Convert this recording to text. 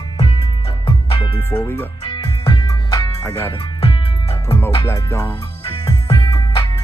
But before we go, I gotta promote Black Dawn.